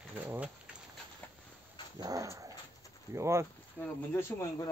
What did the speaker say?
야, 이게 와. 그래서 먼저 심은 거는.